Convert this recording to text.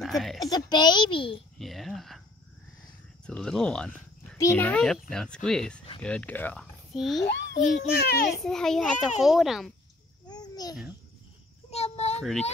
Nice. It's a baby. Yeah. It's a little one. Be nice. Yep, don't squeeze. Good girl. See? This is how you have to hold them. Yeah. Pretty.